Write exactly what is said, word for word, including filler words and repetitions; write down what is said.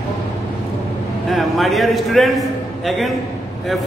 হ্যাঁ, my dear students, again.